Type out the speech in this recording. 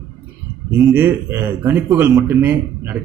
இங்கு கணிப்புகள் மட்டுமே.